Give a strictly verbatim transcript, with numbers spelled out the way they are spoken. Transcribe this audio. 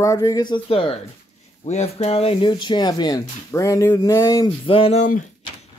Rodriguez the third. We have crowned a new champion. Brand new name, Venom.